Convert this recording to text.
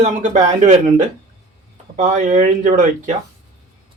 നമുക്ക് ബാൻഡ് വരുന്നുണ്ട്. അപ്പോൾ ആ 7 ഇഞ്ച് ഇവിടെ വയ്ക്കുക.